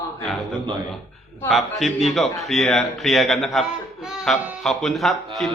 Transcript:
สักหน่อย ครับคลิปนี้ก็เคลียร์กันนะครับ ครับ ขอบคุณครับที่